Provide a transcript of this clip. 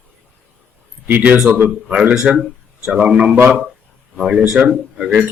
Details of the violation, challan number, violation, red.